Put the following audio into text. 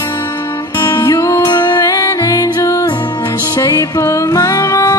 You were an angel in the shape of my mom.